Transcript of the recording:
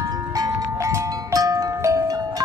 (no speech)